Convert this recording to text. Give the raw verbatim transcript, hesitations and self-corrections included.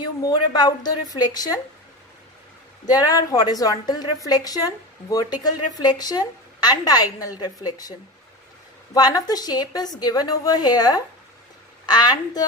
You more about the reflection. There are horizontal reflection, vertical reflection and diagonal reflection. One of the shape is given over here and the